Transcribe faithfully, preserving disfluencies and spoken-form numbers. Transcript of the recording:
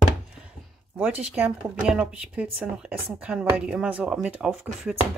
Wollte ich gern probieren, ob ich Pilze noch essen kann, weil die immer so mit aufgeführt sind.